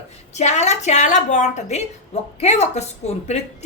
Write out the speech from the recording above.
చాలా చాలా బాగుంటుంది. ఒకే ఒక స్పూన్ ప్రతి.